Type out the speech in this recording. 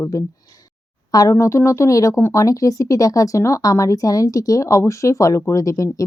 করবেন। আরও নতুন নতুন এরকম অনেক রেসিপি দেখার জন্য আমার এই চ্যানেলটিকে অবশ্যই ফলো করে দেবেন।